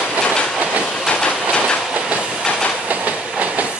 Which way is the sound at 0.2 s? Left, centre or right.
Centre.